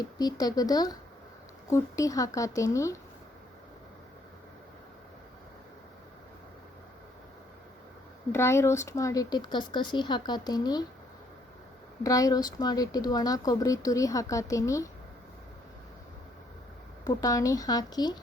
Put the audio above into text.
ಸಿಪ್ಪಿ ತೆಗೆದು ಕುಟ್ಟಿ ಹಾಕಾತೇನಿ. Dry roast ಮಾಡಿಟ್ಟಿದ್ದ ಕಸ್ಕಸಿ ಹಾಕಾತೇನಿ. Dry roast ಮಾಡಿಟ್ಟಿದ್ದ ಒಣ ಕೊಬ್ಬರಿ ತುರಿ ಹಾಕಾತೇನಿ. ಪುಟಾಣಿ ಹಾಕಿ.